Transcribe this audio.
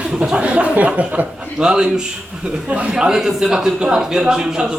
No ale już, ale ten temat tylko potwierdził, że to